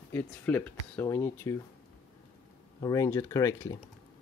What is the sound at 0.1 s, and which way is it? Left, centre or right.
Speech, centre.